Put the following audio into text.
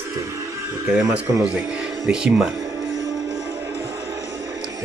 Me quedé más con los de He-Man.